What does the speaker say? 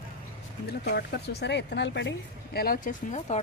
ఇందులో తోటకూర చూసారా, విత్తనాలు పడి ఎలా వచ్చేసిందో.